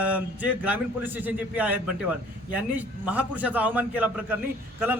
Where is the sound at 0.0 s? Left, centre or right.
Centre.